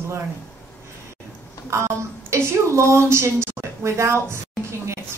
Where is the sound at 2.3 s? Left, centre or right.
Right.